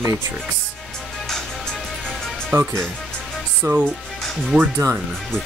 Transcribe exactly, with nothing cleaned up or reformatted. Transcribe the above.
Matrix. Okay, so we're done with